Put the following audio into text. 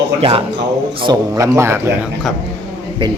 จะส่งลำบากนะครับ เป็น